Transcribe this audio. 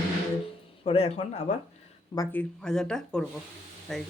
পরে এখন আবার বাকি ভাজাটা করব। তাই।